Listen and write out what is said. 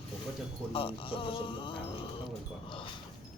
ผมก็จะคนส่วนผสมต่างๆให้มันเข้ากันก่อน